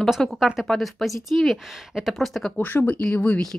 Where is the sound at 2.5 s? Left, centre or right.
Left.